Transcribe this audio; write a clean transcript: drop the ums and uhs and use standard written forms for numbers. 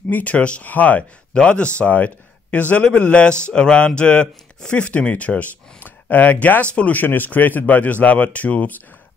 Meters high. The other side is a little bit less, around 50 meters. Gas pollution is created by these lava tubes.